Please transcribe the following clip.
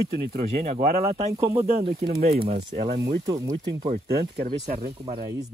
Muito nitrogênio, agora ela está incomodando aqui no meio, mas ela é muito, muito importante. Quero ver se arranca uma raiz.